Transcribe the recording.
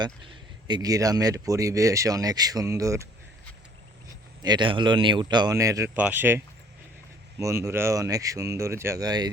এই গ্রামের পরিবেশ অনেক সুন্দর। এটা হলো নিউ টাউনের পাশে। বন্ধুরা, অনেক সুন্দর জায়গা।